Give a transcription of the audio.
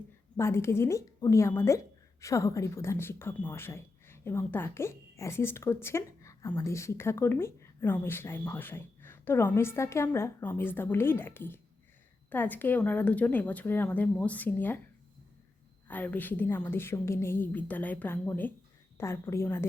বাঁদিকে যিনি, উনি আমাদের সহকারী প্রধান শিক্ষক মহাশয় এবং তাকে অ্যাসিস্ট করছেন আমাদের শিক্ষাকর্মী রমেশ রায় মহাশয়। তো রমেশ দাকে আমরা রমেশ দা বলেই ডাকি। তো আজকে ওনারা দুজন এবছরের আমাদের মোস্ট সিনিয়র, আর বেশি দিন আমাদের সঙ্গে নেই বিদ্যালয় প্রাঙ্গণে। তারপরেই ওনাদের।